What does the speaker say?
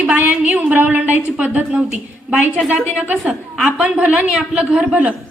बायांनी उंबरा ओलांडायची पद्धत नव्हती. बाईच्या जातीनं कसं आपण भलं आणि आपलं घर भलं.